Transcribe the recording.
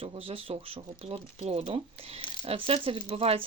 Засохшого плоду. Все це відбувається.